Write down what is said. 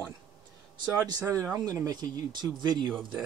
So I decided I'm going to make a YouTube video of this.